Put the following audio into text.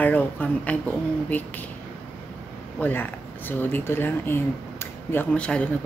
Araw kami, ay buong week wala. So dito lang and hindi ako masyado.